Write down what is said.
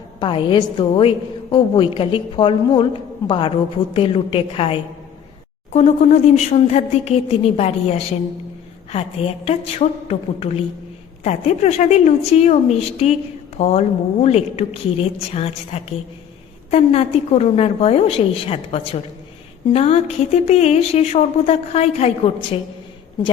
পায়েস, দই ও বৈকালিক ফলমূল 12 ভূতে লুটে খায়। কোনো কোনো দিন সন্ধ্যার দিকে তিনি বাড়ি আসেন, হাতে একটা ছোট্ট পুটুলি, তাতে প্রসাদে লুচি ও মিষ্টি, ফল মূল, একটু ক্ষীরের ছাঁচ থাকে। তার নাতি করুণার বয়স এই 7 বছর। না খেতে পেয়ে সে সর্বদা খাই খাই করছে।